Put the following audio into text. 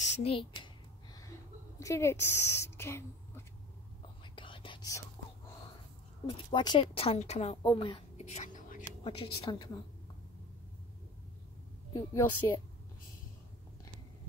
Snake. Look at its skin. Oh my god, that's so cool. Watch its tongue come out. Oh my god, it's trying to watch. Watch its tongue come out. You'll see it.